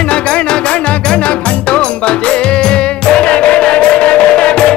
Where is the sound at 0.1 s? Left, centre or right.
Left.